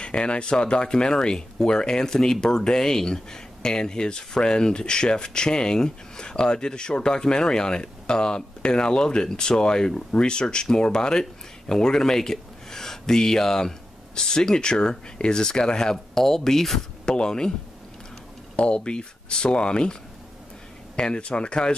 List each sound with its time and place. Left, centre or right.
0.0 s speech: left
16.2 s speech: centre
17.0 s speech: left
18.6 s speech: left